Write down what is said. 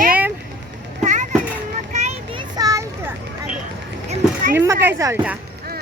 ఏం? నిమ్మకాయ సాల్టా?